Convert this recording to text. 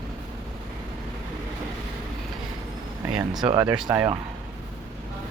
Ayan, so others tayo.